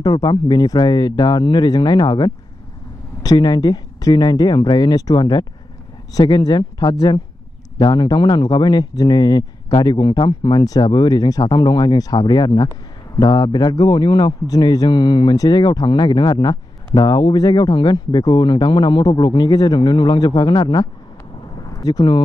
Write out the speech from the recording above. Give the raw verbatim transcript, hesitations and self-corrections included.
Petrol pump. बेनिफ्राय दा नोरैजों नायनो हागोन three ninety three ninety ओमफ्राय N S two hundred second gen third gen। दा नोंथांमोना नुखाबाय नै दिनै गारि गंथाम, मानसियाबो ओरैजों साथाम दं, आंजों साब्रै आरोना। दा बिराद गोबावनि उनाव दिनै जों मोनसे जायगायाव थांनो नागिरदों आरोना। दा अबे जायगायाव थांगोन बेखौ नोंथांमोना मट' ब्लगनि गेजेरजोंनो नुलांजोबखागोन आरोना। जिखुनु।